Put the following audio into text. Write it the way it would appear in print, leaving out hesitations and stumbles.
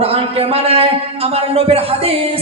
কোরআনকে মানে নাই, আমার নবীর হাদিস।